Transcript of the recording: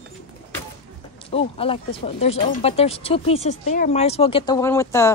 Oh, I like this one. But there's two pieces there. Might as well get the one with the